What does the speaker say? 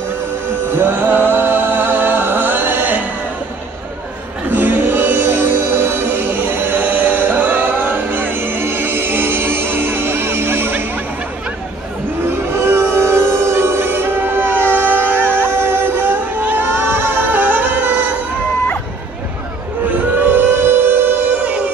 Darling.